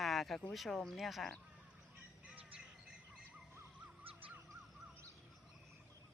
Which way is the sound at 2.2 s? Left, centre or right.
Centre.